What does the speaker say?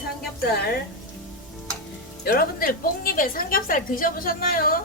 삼겹살. 여러분들 뽕잎에 삼겹살 드셔보셨나요?